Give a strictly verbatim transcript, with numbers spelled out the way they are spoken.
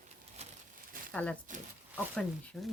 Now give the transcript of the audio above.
Colours ఒక్క నిమిషం.